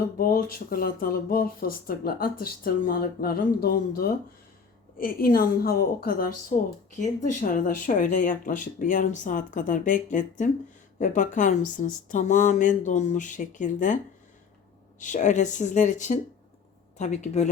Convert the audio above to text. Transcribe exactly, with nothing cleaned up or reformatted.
Bol çikolatalı, bol fıstıklı atıştırmalıklarım dondu. E, inanın hava o kadar soğuk ki dışarıda şöyle yaklaşık bir yarım saat kadar beklettim. Ve bakar mısınız, tamamen donmuş şekilde. Şöyle sizler için tabii ki böyle.